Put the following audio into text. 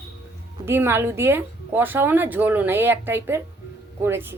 ডিম আলু দিয়ে কষাও না ঝোলও না, এই এক টাইপের করেছি।